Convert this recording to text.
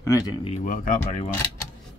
And it didn't really work out very well.